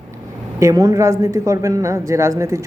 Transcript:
এমন রাজনীতি করবেন না যে রাজনীতি।